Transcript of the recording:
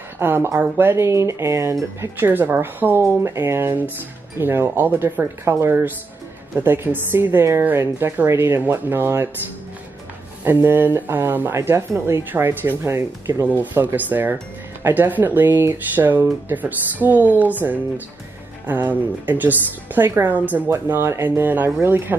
Our wedding and pictures of our home and, you know, all the different colors that they can see there and decorating and whatnot. And then I definitely try to, I'm kind of giving a little focus there. I definitely show different schools and just playgrounds and whatnot. And then I really kind